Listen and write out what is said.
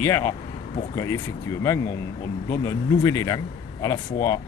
Pour qu'effectivement on donne un nouvel élan à la fois.